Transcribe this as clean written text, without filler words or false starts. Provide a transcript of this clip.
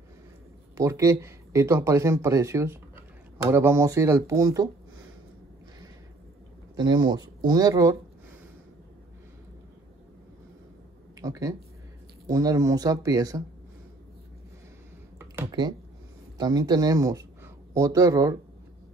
Porque estos aparecen precios. Ahora vamos a ir al punto. Tenemos un error. Ok. Una hermosa pieza. Ok. También tenemos otro error.